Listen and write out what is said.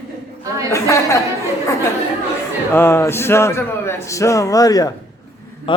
Aa, şu an var ya.